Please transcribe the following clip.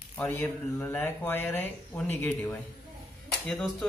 और ये black wire है वो निगेटिव है। ये दोस्तों।